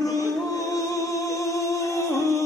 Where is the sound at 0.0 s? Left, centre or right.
Left.